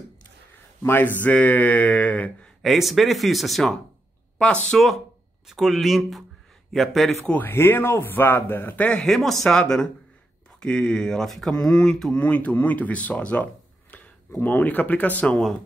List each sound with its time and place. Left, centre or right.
0.8 s speech: left
2.6 s speech: centre
5.5 s speech: centre
7.2 s a man's voice: left
9.0 s speech: centre
12.2 s speech: left